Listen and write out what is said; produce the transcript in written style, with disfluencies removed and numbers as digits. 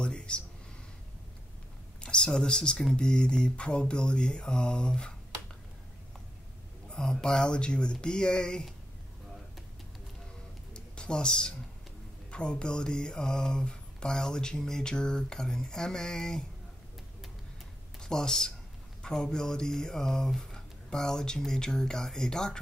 So this is going to be the probability of biology with a BA plus probability of biology major got an MA plus probability of biology major got a doctorate.